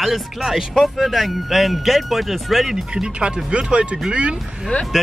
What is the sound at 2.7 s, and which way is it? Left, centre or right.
Speech, right.